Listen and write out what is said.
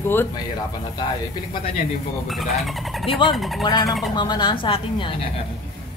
Good. Mahirapan na tayo. Pilikmata niya, hindi mo pagugupitan. Di wag, wala nang pagmamanahan sa akin yan.